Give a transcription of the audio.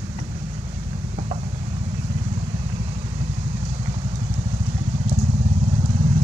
(no speech)